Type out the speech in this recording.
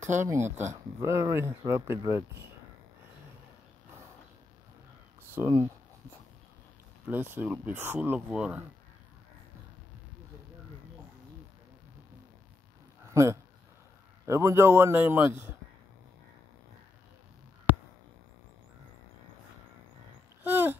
Coming at a very rapid rate. Soon place will be full of water. Hebu njoo uone hii maji.